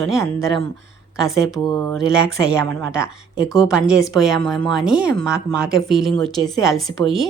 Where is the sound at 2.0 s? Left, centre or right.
Centre.